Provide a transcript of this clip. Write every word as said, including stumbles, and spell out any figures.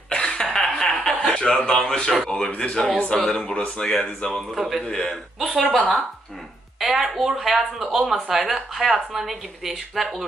Şu an Damla şok. Olabilir canım. Oldu. İnsanların burasına geldiği zamanlar Tabii. olabilir yani. Bu soru bana. Hı. Eğer Uğur hayatında olmasaydı hayatına ne gibi değişiklikler olurdu?